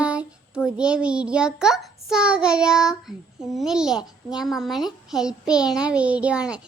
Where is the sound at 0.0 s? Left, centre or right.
Centre.